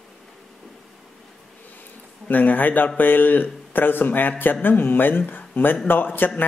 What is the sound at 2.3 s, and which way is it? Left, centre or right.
A man's voice, left.